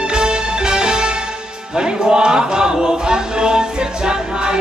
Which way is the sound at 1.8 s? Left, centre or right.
Centre.